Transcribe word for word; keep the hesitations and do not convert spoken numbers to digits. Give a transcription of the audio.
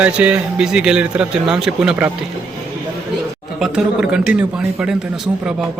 છે બીજી ગેલેરી તરફ, જેનું નામ છે પુનઃપ્રાપ્તિ. તો પથ્થર ઉપર કન્ટિન્યુ પાણી પડે ને તો એનો શું પ્રભાવ?